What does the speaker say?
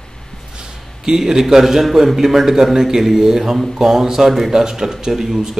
कि रिकर्जन को इम्प्लीमेंट करने के लिए हम कौन सा data structure use.